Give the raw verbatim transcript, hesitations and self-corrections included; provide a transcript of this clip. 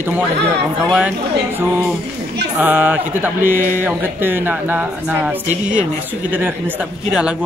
Tomok dan juga kawan-kawan. So uh, kita tak boleh orang kata nak nak nak steady je. Next week kita dah kena start fikir dah lagu.